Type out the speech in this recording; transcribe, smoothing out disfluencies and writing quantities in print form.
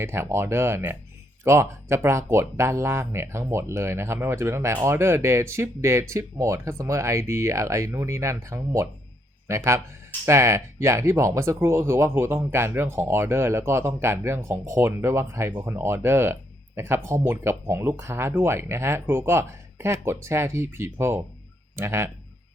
แถบ Order เนี่ยก็จะปรากฏด้านล่างเนี่ยทั้งหมดเลยนะครับ ไม่ว่าจะเป็นตั้งแต่ Order Date Ship Date Ship Mode Customer ID อะไรนู่นนี่นั่นทั้งหมด นะครับ แต่อย่างที่บอกเมื่อสักครู่ก็คือว่าครูต้องการเรื่องของ Order แล้วก็ต้องการเรื่องของคนด้วยว่าใครเป็นคน Order นะครับข้อมูลกับของลูกค้าด้วยนะฮะครูก็แค่กดแช่ที่ people นะฮะ